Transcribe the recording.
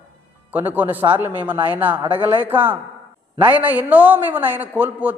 కొన్ని కొన్నిసార్లు మేము నాయన అడగలేక నాయన ఎన్నో మేము నాయన కోల్పోతూ.